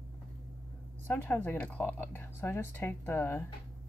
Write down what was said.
Sometimes I get a clog, so I just take the